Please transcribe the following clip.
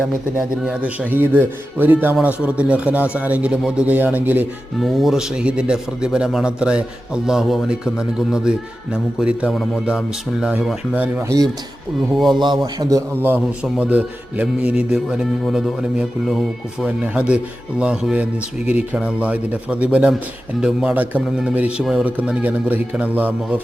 ഷഹീദ്. ഒരു തവണ സൂറത്തുൽ ഇഖ്ലാസ് ആരെങ്കിലും ഓതുകയാണെങ്കിൽ 100 ഷഹീദിന്റെ പ്രതിഫലമാണത്രേ അള്ളാഹു അവനിക്ക് നൽകുന്നത്. നമുക്കൊരു തവണ ഓതാം. ബിസ്മില്ലാഹിർ റഹ്മാനിർ റഹീം. ഖുൽ ഹുവല്ലാഹു അഹദ് അല്ലാഹു സമദ് ലം യലിദ് വലം യൂലദ് വലം യകുൽ ലഹു കുഫുവൻ അഹദ്. അള്ളാഹുവേ, നീ സ്വീകരിക്കണം അല്ലാഹ്. ഇതിന്റെ പ്രതിഫലം എന്റെ ഉമ്മ അടക്കം നിന്ന് മരിച്ചുപോയവർക്ക് നൽകി അനുഗ്രഹിക്കണം അല്ലാഹ്.